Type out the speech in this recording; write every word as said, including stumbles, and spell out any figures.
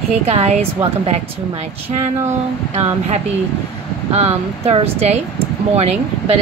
Hey guys, welcome back to my channel. Um, happy um, Thursday morning, but